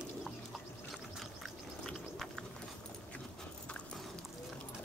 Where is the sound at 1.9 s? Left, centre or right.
Centre.